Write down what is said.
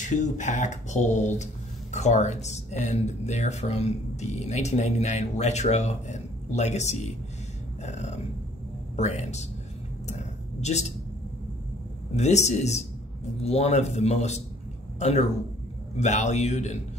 Two-pack pulled cards, and they're from the 1999 Retro and Legacy brands. Just this is one of the most undervalued and